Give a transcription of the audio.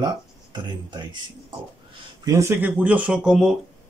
La 35. Fíjense qué curioso cómo